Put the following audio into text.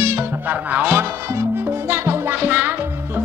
Dasar naon? Nya kaulahan.